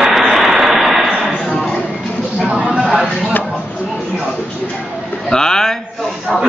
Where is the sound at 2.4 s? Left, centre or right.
Centre.